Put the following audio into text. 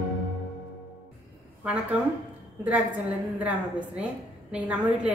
வணக்கம், இந்திரா கிச்சன்லேருந்து இந்திராமா பேசுகிறேன். இன்றைக்கி நம்ம வீட்டில்